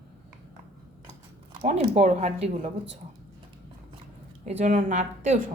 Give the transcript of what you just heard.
অনেক বড় হাড্ডিগুলো, বুঝছো, এই জন্য নাড়তেও।